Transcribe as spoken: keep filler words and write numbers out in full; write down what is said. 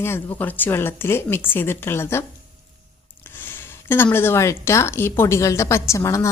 ഞാനിപ്പോൾ കുറച്ച് വെള്ളത്തിൽ മിക്സ് ചെയ്തിട്ടുള്ളത്. ഇനി നമ്മളിത് വഴറ്റുക. ഈ പൊടികളുടെ പച്ചമണം.